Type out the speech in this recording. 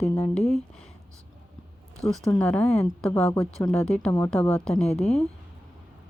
తినండి. చూస్తున్నారా ఎంత బాగా వచ్చి ఉండదు టమోటా బాత్ అనేది.